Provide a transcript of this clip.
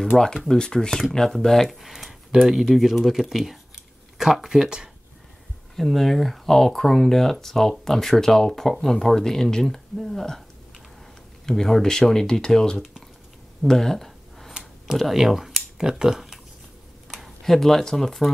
Rocket boosters shooting out the back. You do get a look at the cockpit in there, all chromed out. It's all, I'm sure it's all one part of the engine. It'll be hard to show any details with that, but you know, got the headlights on the front.